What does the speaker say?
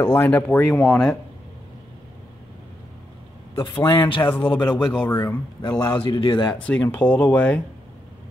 It lined up where you want it. The flange has a little bit of wiggle room that allows you to do that, so you can pull it away.